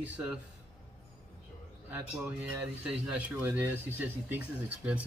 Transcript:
Piece of Akro he had. He says he's not sure what it is. He says he thinks it's expensive.